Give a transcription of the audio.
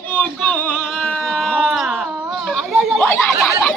பூக்கும்.